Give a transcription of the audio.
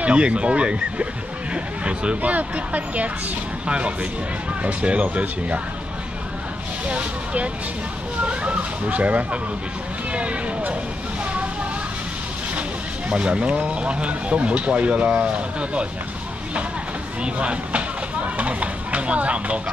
以形補形。游水筆。呢個啲筆幾多錢？派落幾錢？有寫到幾多錢㗎？有幾多錢？冇寫咩？睇唔到幾錢？問人咯，都唔會貴㗎啦。這個多少錢？11塊。哦，咁啊，同香港差唔多價。